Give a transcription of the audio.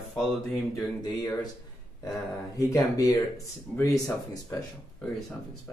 Followed him during the years. He can be really something special, really something special.